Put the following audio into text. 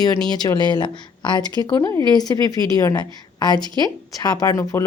নিয়ে চলে এলাম। আজকে কোনো রেসিপি ভিডিও নয়, আজকে ছাপান।